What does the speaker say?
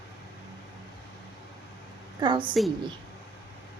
94